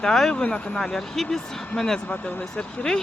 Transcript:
Вітаю, ви на каналі Архібіс. Мене звати Олеся Архірей.